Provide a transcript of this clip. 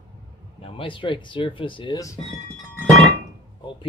Now my strike surface is OP.